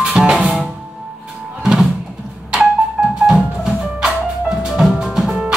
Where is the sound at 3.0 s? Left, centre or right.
Right.